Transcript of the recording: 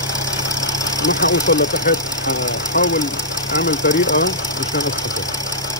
ما حأوصل لتحت، حاول أعمل طريقة مشان أفحصه.